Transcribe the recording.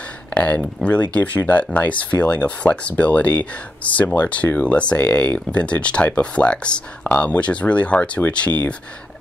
and really gives you that nice feeling of flexibility similar to, let's say, a vintage type of flex, which is really hard to achieve.